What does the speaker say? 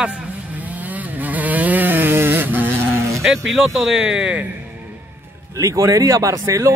El piloto de Licorería Barcelona.